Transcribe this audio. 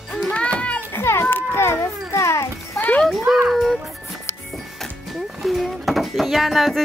Как это достать? Яна.